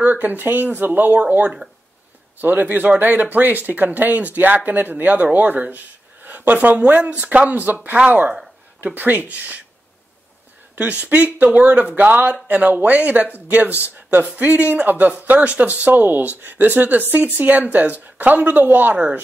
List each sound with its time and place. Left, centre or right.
0.0 s speech: right
10.8 s speech: right